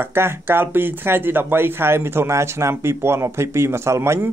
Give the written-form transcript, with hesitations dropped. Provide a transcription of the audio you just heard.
កាសកាលពីថ្ងៃទី13ខែមិថុនាឆ្នាំ2022ម្សិលមិញ។